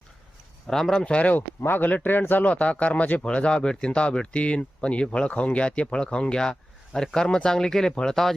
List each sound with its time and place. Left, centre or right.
0.7 s speech: centre
1.0 s speech: left
1.6 s a man's voice: left
2.4 s speech: left; by 8.3 s centre